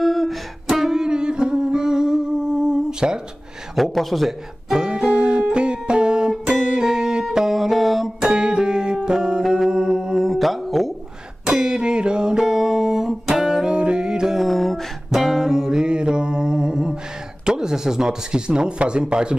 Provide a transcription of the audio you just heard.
Certo? Ou posso fazer. Tá? Ou todas essas notas que não fazem parte do